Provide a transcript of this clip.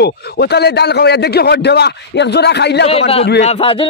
ও তাহলে ধান খাওয়াইয়া দেখি হট দেওয়া, এক জোড়া খাইলা তোমার গরুয়ে। ফাজিল।